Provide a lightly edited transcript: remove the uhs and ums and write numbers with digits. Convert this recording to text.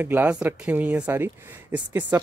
Glass रखी हुई हैं सारी, इसके सब।